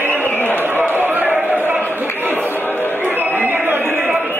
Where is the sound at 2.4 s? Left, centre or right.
Left.